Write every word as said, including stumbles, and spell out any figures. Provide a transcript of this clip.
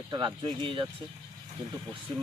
একটা রাজ্য এগিয়ে যাচ্ছে, কিন্তু পশ্চিম।